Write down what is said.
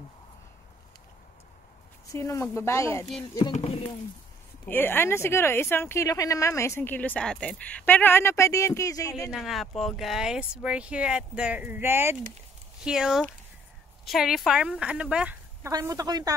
Sino magbabayad? Ilang kilo yung Eh, ano siguro, 1 kilo kina mama, 1 kilo sa atin. Pero ano, pwede yan kay Jaden. Ayun na nga po, guys. We're here at the Red Hill Cherry Farm. Ano ba? Nakalimutan ko yung tawag.